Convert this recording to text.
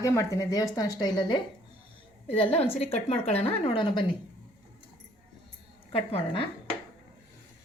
ಹಾಗೆ ಮಾಡ್ತೀನಿ ದೇವಸ್ಥಾನ ಸ್ಟೈಲಲ್ಲಿ. ಇದೆಲ್ಲ ಒಂದ್ಸರಿ ಕಟ್ ಮಾಡ್ಕೊಳ್ಳೋಣ, ನೋಡೋಣ ಬನ್ನಿ. ಕಟ್ ಮಾಡೋಣ.